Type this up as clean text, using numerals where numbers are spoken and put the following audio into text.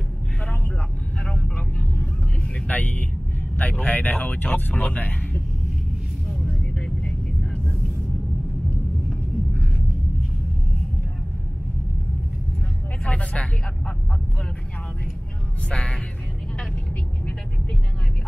រងប្លុក រងប្លុក នេះដៃប្រែដែលហូរចូលសមុទ្រដែរ អូនេះដៃប្រែគេស្អាតណាស់ ហើយថតដល់គេអត់វិលខ្យល់ទេ ផ្សារ ទៅតិចតិច វាទៅតិចតិចហ្នឹងហើយវា។